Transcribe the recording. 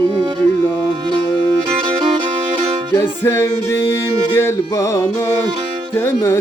Gül Ahmet. Gel sevdiğim gel bana.